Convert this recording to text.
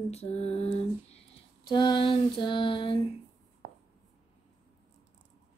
Dun, dun, dun.